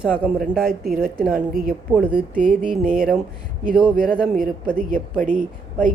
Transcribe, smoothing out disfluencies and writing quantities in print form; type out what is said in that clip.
வைசாகம் 2024 எப்பொழுது, தேதி, நேரம் இதோ. விரதம் இருப்பது எப்படி?